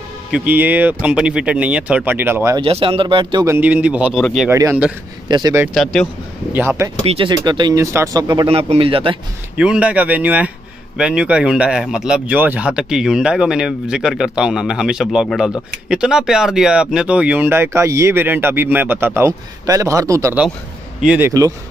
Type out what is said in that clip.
क्योंकि ये company fitted नहीं है, थर्ड पार्टी डलवाया है। जैसे अंदर बैठते हो, गंदी विंदी बहुत हो रखी है गाड़ी, अंदर जैसे बैठ जाते हो यहाँ पे पीछे सेट करते हो, engine start stop का बटन आपको मिल जाता है। ह्युंडई का वेन्यू है, वेन्यू का ह्युंडई है, मतलब जो जहाँ तक कि ह्युंडई को मैंने जिक्र करता हूँ ना, मैं हमेशा ब्लॉग में डालता हूँ, इतना प्यार दिया है आपने। तो ह्युंडई का ये वेरिएंट अभी मैं बताता हूँ, पहले बाहर तो उतरता हूँ, ये देख लो।